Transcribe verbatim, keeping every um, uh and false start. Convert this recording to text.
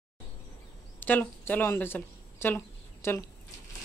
चलो चलो अंदर चलो चलो चलो।